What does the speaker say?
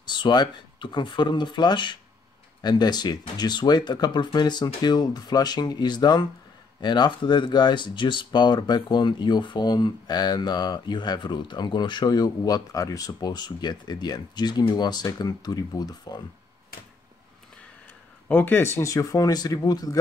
Swipe to confirm the flash, and that's it. Just wait a couple of minutes until the flashing is done, and after that, guys, just power back on your phone and you have root. I'm gonna show you what are you supposed to get at the end. Just give me 1 second to reboot the phone. Okay, since your phone is rebooted,